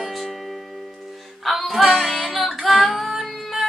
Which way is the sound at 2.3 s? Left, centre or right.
Centre.